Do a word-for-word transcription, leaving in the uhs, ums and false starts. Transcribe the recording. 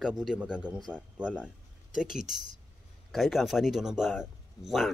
Ka buɗe maganganu fa, wala take it. Ka yi amfani da number one.